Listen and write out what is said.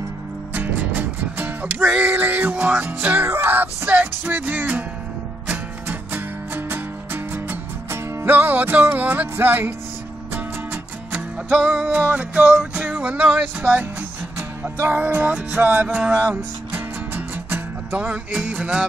I really want to have sex with you. No, I don't want a date. I don't want to go to a nice place. I don't want to drive around. I don't even have